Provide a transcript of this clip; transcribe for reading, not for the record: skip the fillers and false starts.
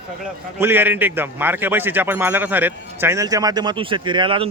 सगळं. फुल गॅरंटी एकदम. मार्के पैशाचे आपण मालक असणार आहेत. चॅनलच्या माध्यमातून शेतकरी याला अजून.